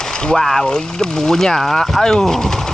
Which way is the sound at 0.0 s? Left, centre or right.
Centre.